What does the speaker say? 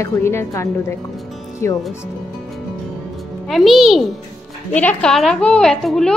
দেখো এনার কাণ্ড, দেখো কি অবস্থা। আমি এরা কারা গো এতগুলো?